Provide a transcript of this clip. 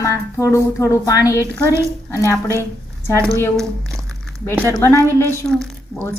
આમાં થોડું થોડું પાણી એડ કરી અને આપણે જાડું એવું બેટર બનાવી લઈશું. બહુ.